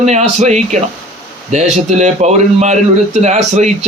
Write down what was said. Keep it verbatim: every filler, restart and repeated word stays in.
ആശ്രയിക്കണം. ദേശത്തിലെ പൗരന്മാരിൽ ഒരുത്തനെ ആശ്രയിച്ച.